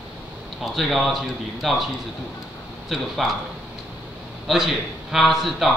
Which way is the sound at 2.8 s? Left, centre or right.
Centre.